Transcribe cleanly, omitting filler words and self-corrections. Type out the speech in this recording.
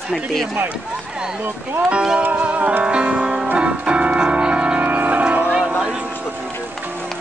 My baby.